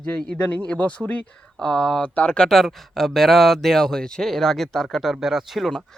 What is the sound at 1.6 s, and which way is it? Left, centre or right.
Speech, centre.